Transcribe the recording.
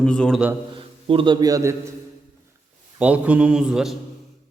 Orada. Burada bir adet balkonumuz var.